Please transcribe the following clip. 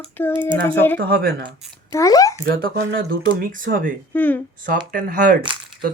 হয়ে যাবে। না, শক্ত হবে না। তাহলে? যতক্ষণ না দুটো মিক্স হবে, soft and hard.